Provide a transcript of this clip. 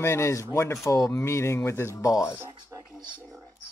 In his wonderful meeting with his boss. Sex back into cigarettes.